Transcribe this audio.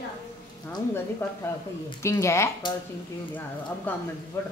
हाँ, उनका भी इकट्ठा कही है। किंग है? काल सिंह की हो गया, अब गांव में भी बढ़।